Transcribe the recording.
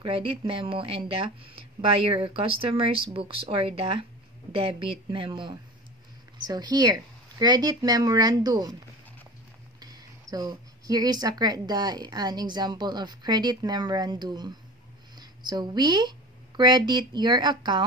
Credit memo and the buyer or customer's books or the debit memo. So here, credit memorandum. So here is an example of credit memorandum. So we credit your account.